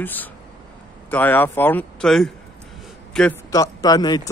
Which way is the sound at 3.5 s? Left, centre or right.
Centre.